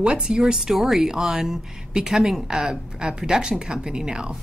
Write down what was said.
What's your story on becoming a production company now?